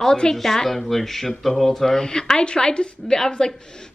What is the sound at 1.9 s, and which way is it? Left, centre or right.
Speech, centre.